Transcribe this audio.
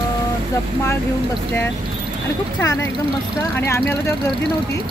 जपमाळ घेऊन बसले आहेत आणि खूप छान आहे, एकदम मस्त. आणि आम्ही आलो तेव्हा गर्दी नव्हती.